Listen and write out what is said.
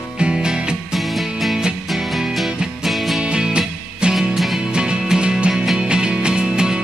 (no speech)